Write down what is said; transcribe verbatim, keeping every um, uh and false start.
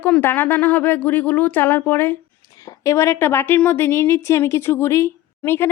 এরকম দানা দানা হবে গুঁড়িগুলো চালার পরে। এবার একটা বাটির মধ্যে নিয়ে নিচ্ছি আমি কিছু গুঁড়ি। আমি এখানে।